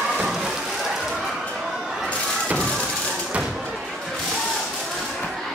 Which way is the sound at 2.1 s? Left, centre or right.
Centre.